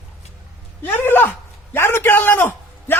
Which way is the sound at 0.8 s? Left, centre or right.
Left.